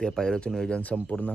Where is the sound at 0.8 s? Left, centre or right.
Left.